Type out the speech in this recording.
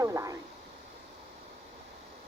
Line.